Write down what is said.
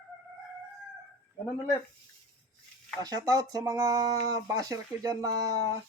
Ganun ulit. Shout out sa mga basher ko dyan na.